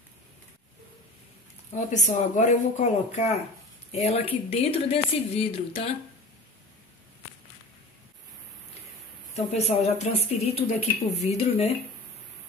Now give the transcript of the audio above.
Ó, pessoal, agora eu vou colocar ela aqui dentro desse vidro, tá? Então, pessoal, já transferi tudo aqui pro vidro, né?